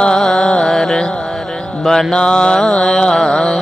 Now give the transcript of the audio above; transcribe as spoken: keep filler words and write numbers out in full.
बनाया।